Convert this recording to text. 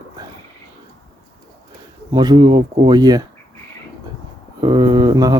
Можливо, в кого є на.